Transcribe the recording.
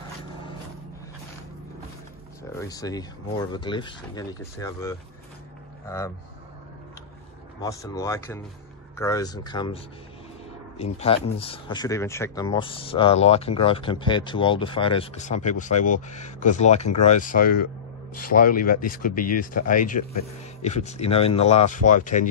So we see more of a glyphs. Again, you can see how the moss and lichen grows and comes in patterns. I should even check the moss lichen growth compared to older photos, because some people say, well, because lichen grows so slowly that this could be used to age it. But if it's, you know, in the last 5-10